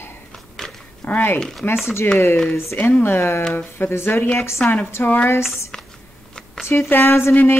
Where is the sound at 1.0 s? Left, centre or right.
Left.